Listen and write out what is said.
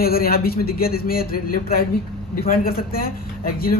अगर यहाँ बीच में दिख गया तो इसमें लेफ्ट राइट भी डिफाइन कर सकते हैं। एक्सिल।